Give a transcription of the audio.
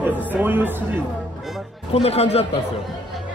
そういうシリーズ。こんな感じだったんですよ。